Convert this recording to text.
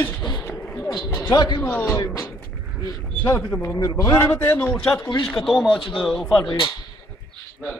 Čakaj, ima ovaj... Šta da pitam Baba Miru? Baba Miro, imate jednu čatku viška Toma, hoće da ofarba je.